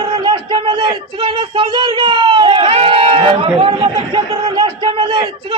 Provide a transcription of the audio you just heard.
Last MLA.